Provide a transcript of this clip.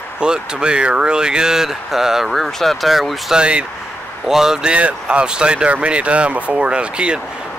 Looked to be a really good Riverside Tower. We've stayed, loved it. I've stayed there many times before when I was a kid.